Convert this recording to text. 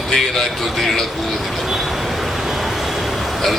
ಮುಂದೆ ಏನಾಯ್ತು ಅಂತ ಹೇಳಕ್ ಹೋಗೋದಿಲ್ಲ.